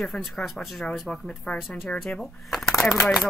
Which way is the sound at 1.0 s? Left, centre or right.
Centre.